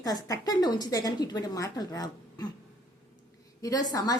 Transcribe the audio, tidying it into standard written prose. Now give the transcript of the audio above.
కట్టడిలో ఉంచితే కనుక ఇటువంటి మాటలు రావు. ఈరోజు సమాజం.